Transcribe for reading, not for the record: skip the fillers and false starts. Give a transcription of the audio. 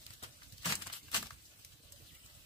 (no speech)